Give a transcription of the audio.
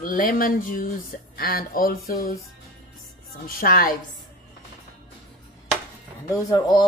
Lemon juice and also some chives. And those are all.